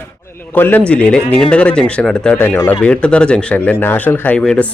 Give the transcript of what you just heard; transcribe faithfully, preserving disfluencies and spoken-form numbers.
കൊല്ലം ജില്ലയിലെ നീണ്ടകര ജംഗ്ഷൻ അടുത്തായിട്ട് തന്നെയുള്ള വേട്ടുതറ ജംഗ്ഷനിലെ നാഷണൽ ഹൈവേയുടെ.